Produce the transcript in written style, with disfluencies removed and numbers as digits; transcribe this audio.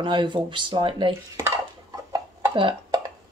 Oval slightly, but.